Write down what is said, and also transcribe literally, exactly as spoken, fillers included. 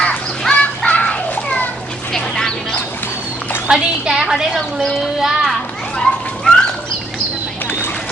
เสียงดังเนอะ เขาดีใจเขาได้ลงเรือ